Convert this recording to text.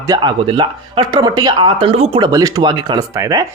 ಆಗೋದಿಲ್ಲ. ಅಷ್ಟರ ಮಟ್ಟಿಗೆ ಆ ತಂಡವೂ ಕೂಡ ಬಲಿಷ್ಠವಾಗಿ ಕಾಣಿಸ್ತಾ ಇದೆ.